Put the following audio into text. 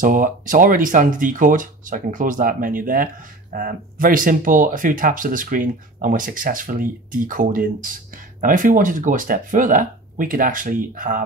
So it's already starting to decode, so I can close that menu there. Very simple, a few taps of the screen and we're successfully decoding. Now, if we wanted to go a step further, we could actually have